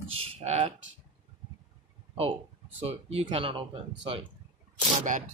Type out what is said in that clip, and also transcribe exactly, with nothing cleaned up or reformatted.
Chat. Oh, so you cannot open, sorry, my bad.